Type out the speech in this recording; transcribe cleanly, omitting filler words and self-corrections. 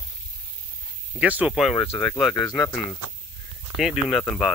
It gets to a point where it's like, look, there's nothing, can't do nothing about